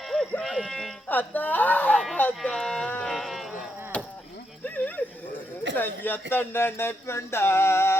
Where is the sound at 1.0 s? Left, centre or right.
Left.